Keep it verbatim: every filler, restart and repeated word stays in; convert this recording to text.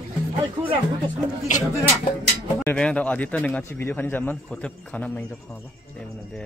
Beng da adita nengachi video khani zaman kotep khana mai jok khaba. Demna.